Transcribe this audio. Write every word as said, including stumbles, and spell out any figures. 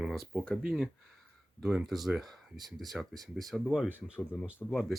У нас по кабіні до М Т З вісімдесят вісімдесят два, вісімсот дев'яносто два.